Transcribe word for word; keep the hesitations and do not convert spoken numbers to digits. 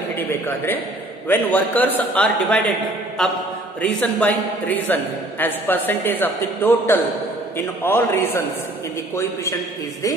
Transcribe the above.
ಹಿಡಿಬೇಕಾದ್ರೆ, when workers are divided up region by region as percentage of the total in all regions in the coefficient is the.